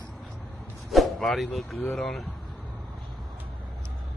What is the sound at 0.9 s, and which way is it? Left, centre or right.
Speech, centre.